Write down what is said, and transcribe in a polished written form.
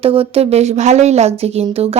করতে বেশ ভালোই লাগছে কিন্তু।